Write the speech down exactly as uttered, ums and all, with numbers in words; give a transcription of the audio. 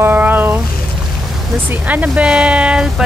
Na si Annabelle.